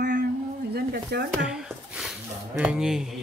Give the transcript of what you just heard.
Dân cả chớn đâu. Nghi.